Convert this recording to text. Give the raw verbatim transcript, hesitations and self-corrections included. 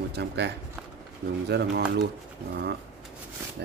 một trăm k, dùng rất là ngon luôn. Đó.